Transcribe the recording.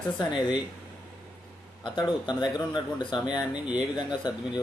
Success అనేది అతడు తన దగ్గర ఉన్నటువంటి సమయాన్ని ఏ విధంగా సద్వినియోగం.